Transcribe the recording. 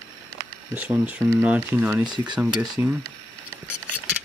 This one's from 1996, I'm guessing.